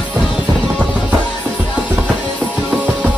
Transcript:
(no speech)